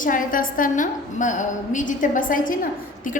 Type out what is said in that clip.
शाळेत असताना मी जिथे बसायची ना तिकडे.